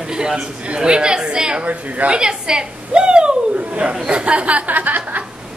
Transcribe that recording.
We just said, woo!